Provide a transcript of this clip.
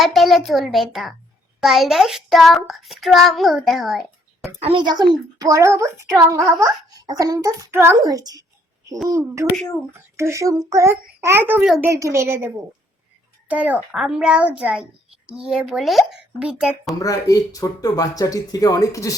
পেলে চলবে না, গার্লদের স্ট্রং স্ট্রং হতে হয়। আমি যখন বড় হব, স্ট্রং হব। এখন আমি তো স্ট্রং হয়েছি। ঢুসুম ঢুসুম করে একদম লোকদেরকে মেরে দেবো। চলো আমরাও যাই, গিয়ে বলে বিচার। আমরা এই ছোট্ট বাচ্চাটির থেকে অনেক কিছু।